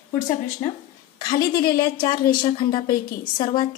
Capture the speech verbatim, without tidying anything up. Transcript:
पुढचा प्रश्न, खाली दिलेल्या चार रेषाखंडापैकी सर्वात